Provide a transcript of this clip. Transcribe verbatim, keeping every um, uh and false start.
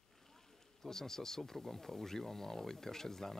Tu sam sa suprugom pa uživamo malo ovih pet šest dana.